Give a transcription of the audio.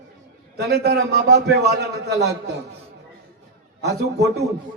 તને તારા મા બાપે વાલા નતા લાગતા. આ શું ખોટું?